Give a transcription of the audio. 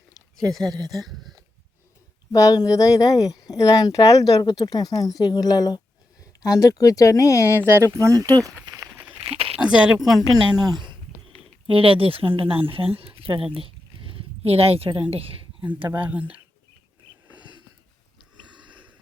చేశారు కదా, బాగుంది కదా. ఇలాంటి రాళ్ళు దొరుకుతున్నాయి ఫ్రెండ్స్ ఈ గుళ్ళలో. అందుకు కూర్చొని జరుపుకుంటూ జరుపుకుంటూ నేను వీడియో తీసుకుంటున్నాను ఫ్రెండ్స్. చూడండి ఈ రాయి చూడండి ఎంత బాగుందో.